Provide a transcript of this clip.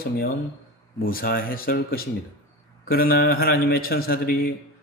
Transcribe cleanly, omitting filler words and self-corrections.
무사했을 것입니다. 그러나 하나님의 천사들이